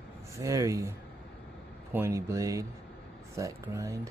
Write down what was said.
Very pointy blade, flat grind.